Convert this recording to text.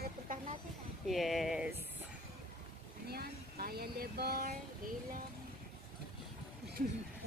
Puntahan natin ah. Yes. Ano yan? Paya Lebar, Geylang.